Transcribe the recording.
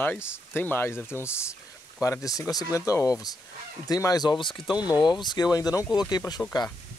Tem mais, deve ter uns 45 a 50 ovos. E tem mais ovos que estão novos que eu ainda não coloquei para chocar.